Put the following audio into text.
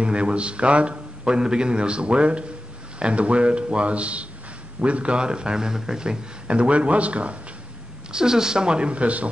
There was God, or in the beginning there was the Word, and the Word was with God, if I remember correctly, and the Word was God. So this is somewhat impersonal.